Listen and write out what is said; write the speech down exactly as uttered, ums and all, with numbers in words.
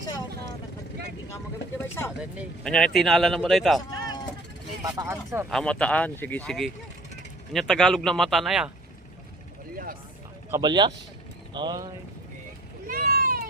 Anya itinala na mo dito? Mataan, sir. Ah, mataan. Sige, sige. Anya Tagalog na mata na ya? Kabalyas? Ay.